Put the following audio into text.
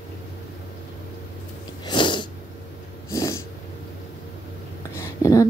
And